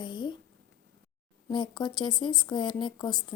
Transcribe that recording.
Neck వచ్చేసి square neck వస్తుంది.